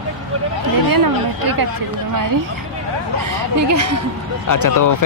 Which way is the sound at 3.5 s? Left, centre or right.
Right.